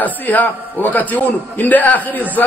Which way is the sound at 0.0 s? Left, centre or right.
Left.